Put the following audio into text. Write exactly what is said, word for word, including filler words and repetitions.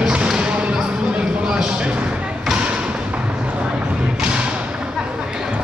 Przygotowany na numer dwanaście.